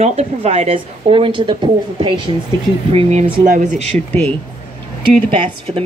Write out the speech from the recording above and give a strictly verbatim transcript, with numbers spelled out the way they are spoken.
Not the providers or into the pool for patients to keep premiums low as it should be. Do the best for the